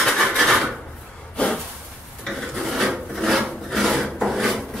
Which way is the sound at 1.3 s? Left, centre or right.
Centre.